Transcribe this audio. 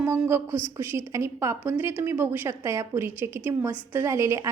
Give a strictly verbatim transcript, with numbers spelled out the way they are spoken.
खमंग खुसखुशीत आणि पापुंद्रे तुम्ही बघू शकता या पुरीचे किती मस्त झालेले.